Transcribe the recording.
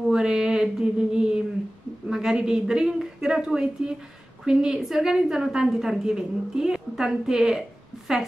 Oppure magari dei drink gratuiti. Quindi si organizzano tanti tanti eventi, tante feste.